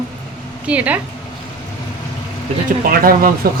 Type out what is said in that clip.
কি এটা? এটা হচ্ছে পাঁঠার মাংস।